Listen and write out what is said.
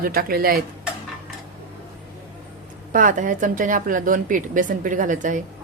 टाकलेले आहेत. पहा, आता ह्या चमच्याने आपल्याला 2 पीठ बेसन पीठ घालायचं आहे.